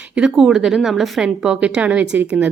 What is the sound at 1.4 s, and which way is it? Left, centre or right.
Speech, centre.